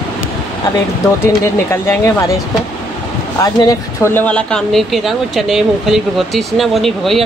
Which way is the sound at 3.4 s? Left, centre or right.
Centre.